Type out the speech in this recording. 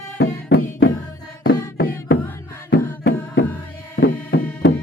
(no speech)